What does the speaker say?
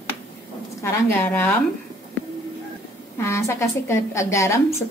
Sekarang garam. Nah, saya kasih ke garam.